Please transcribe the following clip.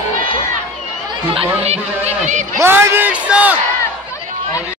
Good morning, BIS. Morning, sir!